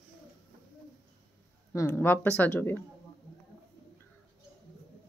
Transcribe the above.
वापस आ जाओ भैया।